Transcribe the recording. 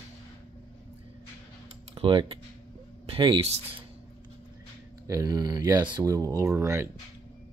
Click paste, and yes, we will overwrite.